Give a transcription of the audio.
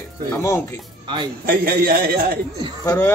A Monkey. Ay. Ay, ay, ay, ay. Pero es